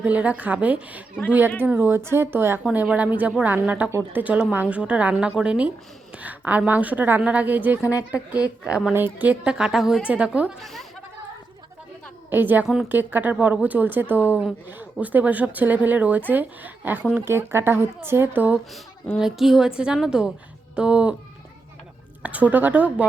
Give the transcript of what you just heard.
ছেলেরা খাবে, দুই একজন রয়েছে। তো এখন এবার আমি যাব রান্নাটা করতে। চলো মাংসটা রান্না করে নিই। আর মাংসটা রান্নার আগে এই যে এখানে একটা কেক, মানে কেকটা কাটা হয়েছে দেখো, এই যে এখন কেক কাটার পর্ব চলছে। তো বুঝতে পারছি সব ছেলে ফেলে রয়েছে, এখন কেক কাটা হচ্ছে। তো কি হয়েছে জানো তো, তো ছোটোখাটো হোক।